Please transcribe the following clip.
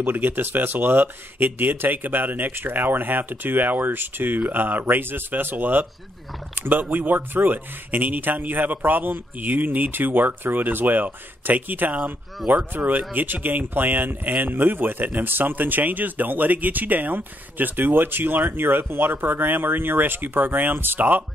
Able to get this vessel up. It did take about an extra hour and a half to 2 hours to raise this vessel up, but we worked through it. And anytime you have a problem, you need to work through it as well. Take your time, work through it, get your game plan, and move with it. And if something changes, don't let it get you down. Just do what you learned in your open water program or in your rescue program. Stop.